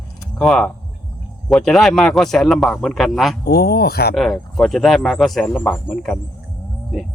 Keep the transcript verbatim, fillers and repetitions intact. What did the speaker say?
เขาว่ากว่าจะได้มาก็แสนลำบากเหมือนกันนะ โอ้ครับ เออกว่าจะได้มาก็แสนลำบากเหมือนกัน นี่